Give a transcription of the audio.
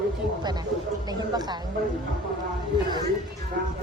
เปิดนะได้ยินปะคะ